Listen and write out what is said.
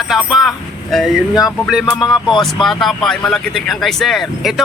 Bata pa. Eh, yun nga ang problema mga boss, bata pa, ay malagitik ang kay sir. Ito.